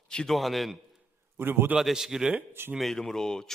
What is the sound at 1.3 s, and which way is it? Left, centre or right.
Speech, right.